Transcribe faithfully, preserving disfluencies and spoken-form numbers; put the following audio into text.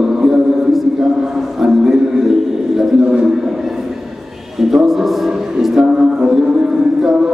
Olimpiada de Física a nivel de Latinoamérica. Entonces, están cordialmente invitados.